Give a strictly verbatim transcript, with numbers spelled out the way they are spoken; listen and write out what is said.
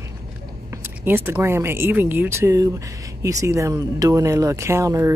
Instagram and even YouTube, you see them doing their little counters.